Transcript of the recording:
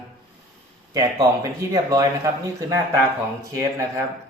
แกะกล่องเป็นที่เรียบร้อยนะครับ นี่คือหน้าตาของเคสนะครับ